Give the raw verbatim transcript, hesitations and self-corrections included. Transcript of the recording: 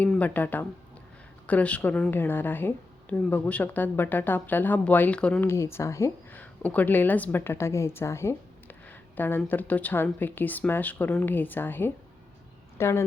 तीन बटाटा क्रश करून घेणार आहे. तुम्ही बघू शकतात, बटाटा आपल्याला हा बॉईल करून घ्यायचा आहे, उकडलेलाच बटाटा घ्यायचा आहे. त्यानंतर तो छानपैकी स्मॅश करून घ्यायचा आहे. त्यानंतर.